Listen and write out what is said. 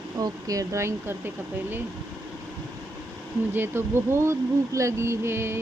Okay, drawing करते का पहले। मुझे तो बहुत भूख लगी है।